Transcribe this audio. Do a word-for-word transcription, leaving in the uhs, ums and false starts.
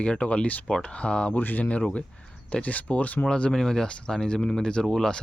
Sigatoka leaf spot हा बुरशीजन्य रोग आहे. त्याचे स्पोर्स मुळात जमिनीमध्ये असतात आणि जमिनीमध्ये जर ओला असेल.